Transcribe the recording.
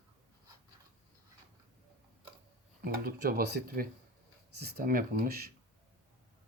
Oldukça basit bir sistem yapılmış.